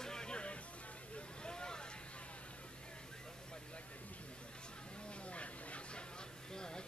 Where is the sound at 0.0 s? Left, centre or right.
Left.